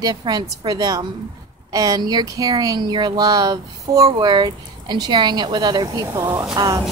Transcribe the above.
Difference for them, and you're carrying your love forward and sharing it with other people.